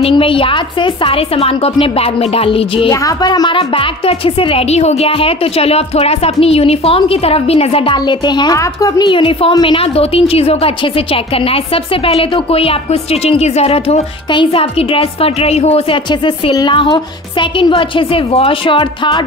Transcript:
में याद से सारे सामान को अपने बैग में डाल लीजिए। यहाँ पर हमारा बैग तो अच्छे से रेडी हो गया है, तो चलो अब थोड़ा सा अपनी यूनिफॉर्म की तरफ भी नजर डाल लेते हैं। आपको अपनी यूनिफॉर्म में ना 2-3 चीजों का अच्छे से चेक करना है। सबसे पहले तो कोई आपको स्टिचिंग की जरूरत हो, कहीं से आपकी ड्रेस फट रही हो उसे अच्छे से सिलना हो। सेकंड वो अच्छे से वॉश, और थर्ड